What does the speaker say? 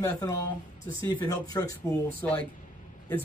Methanol to see if it helped truck spool. So like, it's